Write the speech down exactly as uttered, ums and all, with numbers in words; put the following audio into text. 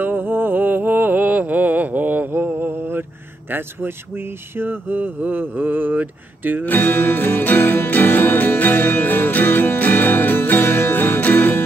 Lord. That's what we should do.